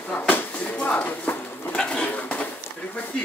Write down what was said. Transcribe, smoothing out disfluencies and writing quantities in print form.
Перехвати.